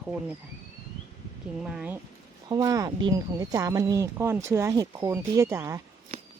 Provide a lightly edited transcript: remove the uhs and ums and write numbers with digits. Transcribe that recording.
โคนเนี่ยค่ะ กิ่งไม้ เพราะว่าดินของยายจ๋ามันมีก้อนเชื้อเห็ดโคนที่ยายจ๋า